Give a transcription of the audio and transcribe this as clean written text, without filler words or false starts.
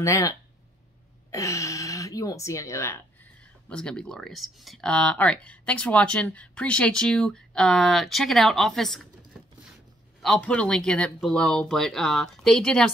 That, you won't see any of that. It was going to be glorious. All right. Thanks for watching. Appreciate you. Check it out. Office. I'll put a link in it below, but they did have